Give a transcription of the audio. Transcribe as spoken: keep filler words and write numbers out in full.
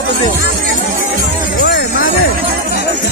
ओए माने।